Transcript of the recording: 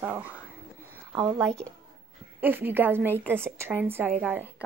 So I would like it if you guys make this a trend. Sorry, I got